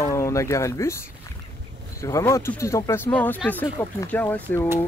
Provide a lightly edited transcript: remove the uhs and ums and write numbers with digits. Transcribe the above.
On a garé le bus. C'est vraiment un tout petit emplacement, hein, spécial camping-car. Ouais, c'est au.